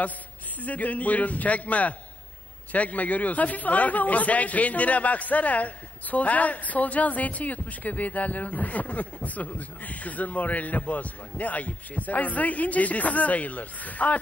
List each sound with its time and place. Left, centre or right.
0.6 s a man's voice: left